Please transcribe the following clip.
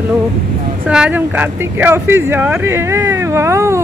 चलो, तो आज हम कार्तिक के ऑफिस जा रहे हैं। वाह।